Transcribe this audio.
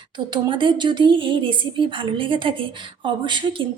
তো তোমাদের যদি এই রেসিপি ভালো লেগে থাকে অবশ্যই কিন্তু।